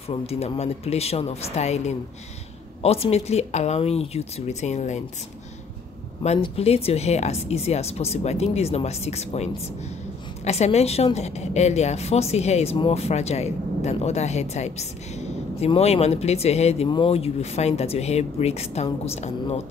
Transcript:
From the manipulation of styling, ultimately allowing you to retain length. Manipulate your hair as easy as possible. I think this is number 6 point. As I mentioned earlier, 4C hair is more fragile than other hair types. The more you manipulate your hair, the more you will find that your hair breaks, tangles and knots.